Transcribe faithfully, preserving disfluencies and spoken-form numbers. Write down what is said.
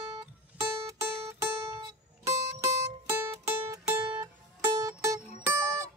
(no speech)